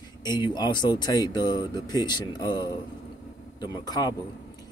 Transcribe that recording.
And you also take the depiction of the Merkabah.